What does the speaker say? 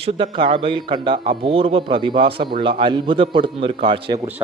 വിശുദ്ധ കഅബയിൽ കണ്ട അപൂർവ പ്രതിഭാസമുള്ള അത്ഭുതപ്പെടുത്തുന്ന ഒരു കാഴ്ചയെക്കുറിച്ചാണ്.